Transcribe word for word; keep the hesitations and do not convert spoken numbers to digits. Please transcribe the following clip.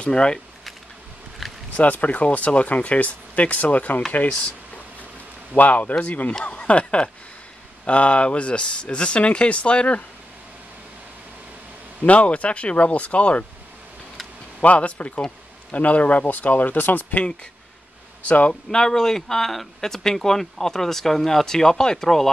Me right. So that's pretty cool. Silicone case, thick silicone case. Wow, there's even more. uh, what is this? Is this an Incase slider? No, it's actually a Rebel Scholar. Wow, that's pretty cool. Another Rebel Scholar. This one's pink. So, not really. Uh, it's a pink one. I'll throw this gun out to you. I'll probably throw a lot.